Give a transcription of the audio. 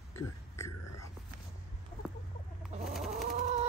Good girl.